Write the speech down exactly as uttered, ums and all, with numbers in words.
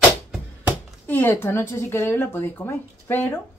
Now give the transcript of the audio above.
Y esta noche, si queréis, la podéis comer, pero